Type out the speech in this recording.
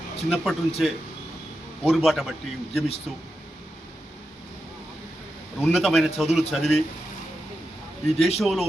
చిన్నప్పటి నుంచే పోరుబాట బట్టి ఉద్యమిస్తూ ఉన్నతమైన చదువులు చదివి ఈ దేశంలో.